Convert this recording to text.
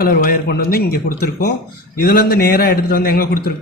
Colour wire கொண்டு வந்து இங்கே கொடுத்துருக்கோம். இதுலேருந்து நேராக எடுத்துகிட்டு வந்து எங்கே கொடுத்துருக்கோம்?